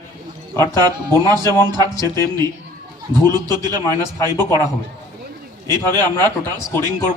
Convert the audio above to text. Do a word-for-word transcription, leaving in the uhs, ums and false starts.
অর্থাৎ বোনাস যেমন থাকছে, তেমনি ভুল উত্তর দিলে মাইনাস ফাইভও করা হবে। এইভাবে আমরা টোটাল স্কোরিং করব।